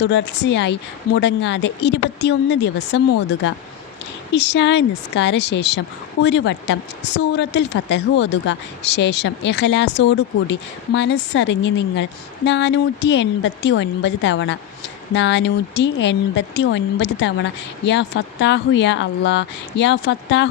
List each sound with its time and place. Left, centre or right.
0.0 s speech: left